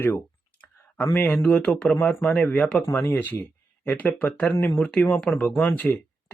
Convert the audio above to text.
રહ્યો. અમે હિન્દુઓ તો પરમાત્માને વ્યાપક માનીએ છીએ, એટલે પથ્થરની મૂર્તિમાં પણ ભગવાન છે.